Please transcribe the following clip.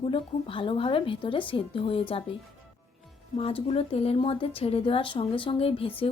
গুলো খুব ভালোভাবে ভেতরে সেদ্ধ হয়ে যাবে। মাছগুলো তেলের মধ্যে ছেড়ে দেওয়ার সঙ্গে সঙ্গেই ভেসে